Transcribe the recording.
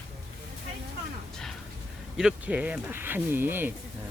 자, 이렇게 많이.